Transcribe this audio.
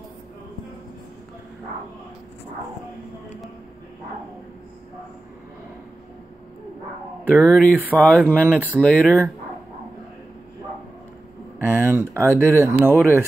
35 minutes later, and I didn't notice.